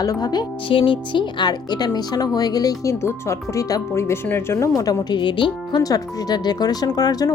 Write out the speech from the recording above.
ভালোভাবে মিশিয়ে নিচ্ছি। আর এটা মেশানো হয়ে গেলেই কিন্তু চটপটিটা পরিবেশনের জন্য মোটামুটি রেডি। এখন চটপটিটা ডেকোরেশন করার জন্য